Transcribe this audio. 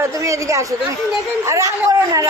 তুমি এদিকে আসো, তুমি আর রাগ করো না।